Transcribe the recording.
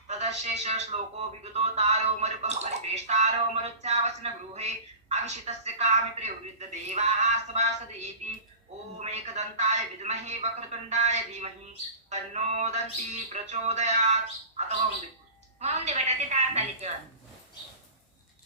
तदशेष श्लोको विगतो तारो मरुकः परिवेष्टारो मरुत्यावसन गृहे अभिषितस्य कामि प्रियवृद्ध देवाः सभासद इति. ओम एकदंताय विद्महे वक्रतुंडाय धीमहि तन्नो दंती प्रचोदयात्. आता वाहून दे. वाहून दे बेटा, ते तालिकेवर.